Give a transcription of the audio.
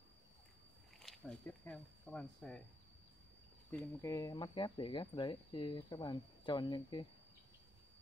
Rồi, tiếp theo các bạn sẽ tìm cái mắt ghép để ghép đấy, thì các bạn chọn những cái.